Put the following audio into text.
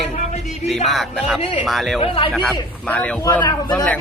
ดีมากนะครับ มาเร็วนะครับ มาเร็วเพิ่มแรง